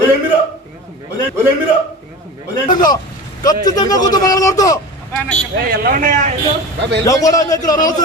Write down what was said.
ఖచ్చితంగా గుర్తు పగలగొడతాం. ఎవడన్నా ఇక్కడ అనవసరం.